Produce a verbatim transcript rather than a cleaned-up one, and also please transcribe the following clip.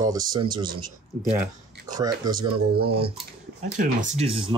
All the sensors and Yeah. crap that's gonna go wrong. Actually, Mercedes is not.